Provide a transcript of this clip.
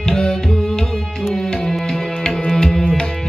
प्रभु को।